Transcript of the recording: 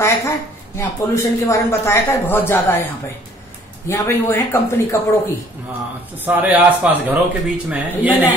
बताया था यहाँ पोल्यूशन के बारे में बताया था, बहुत ज्यादा है यहाँ पे। यहाँ पे वो है कंपनी कपड़ों की। हाँ, तो सारे आसपास घरों के बीच में है। ये नहीं।